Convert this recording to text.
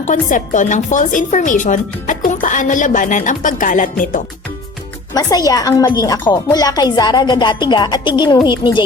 Konsepto ng false information at kung paano labanan ang pagkalat nito. Masaya ang Maging Ako mula kay Zara Gagatiga at iginuhit ni J.